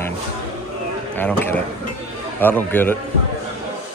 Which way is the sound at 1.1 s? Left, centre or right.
Centre.